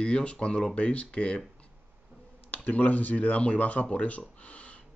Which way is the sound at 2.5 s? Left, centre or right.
Left.